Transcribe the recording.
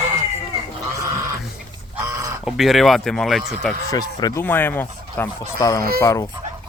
Обігрівати малечу так щось придумаємо. Там поставимо пару.